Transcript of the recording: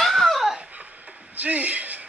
Jeez.